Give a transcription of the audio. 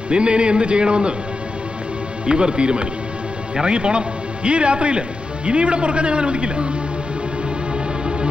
നിന്നെ ഇനി എന്ത് ചെയ്യണമെന്ന് ഇവർ തീരുമാനിക്കും. ഇറങ്ങി പോണം ഈ രാത്രിയില്. ഇനി ഇവിടെ പൊറുക്കാൻ ഞങ്ങൾ അനുവദിക്കില്ല.